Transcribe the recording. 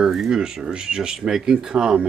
Users just making comments.